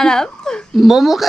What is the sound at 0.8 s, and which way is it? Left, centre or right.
Speech, centre.